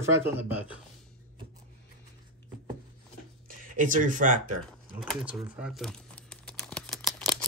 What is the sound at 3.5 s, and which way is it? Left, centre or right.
Speech, right.